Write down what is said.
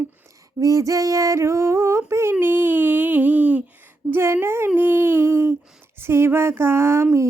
విజయరూపిణి Janani Sivakamini.